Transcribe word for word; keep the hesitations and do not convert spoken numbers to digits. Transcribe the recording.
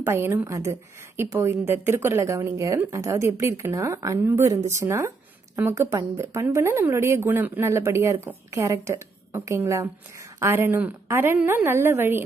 பயனும் அது. இப்போ இந்த திருக்குறளை கவனிங்க. அதாவது எப்படி இருக்குன்னா, அன்பு இருந்துச்சுன்னா நமக்கு பண்பு, பண்புனா நம்மளுடைய குணம் நல்லபடியா இருக்கும், கேரக்டர், ஓகேங்களா? அறனும், அறன்னா நல்ல வழி.